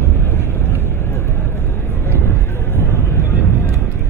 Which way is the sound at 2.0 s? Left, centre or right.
Left.